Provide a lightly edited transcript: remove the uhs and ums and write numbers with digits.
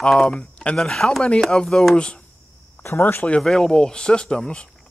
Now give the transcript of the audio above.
And then how many of those commercially available systems